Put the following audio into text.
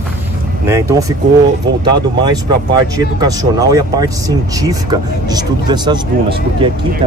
Né? Então ficou voltado mais para a parte educacional e a parte científica de estudo dessas dunas, porque aqui